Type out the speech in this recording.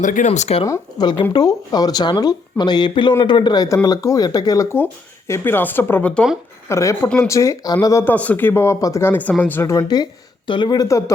అందరికీ నమస్కారం. Welcome to our channel. మన ఏపీలో ఉన్నటువంటి రైతన్నలకు ఎట్టకేలకు ఏపీ రాష్ట్ర ప్రభుత్వం రేపటి నుంచి అన్నదాత సుఖీభవ పథకానికి సంబంధించినటువంటి తొలి విడత.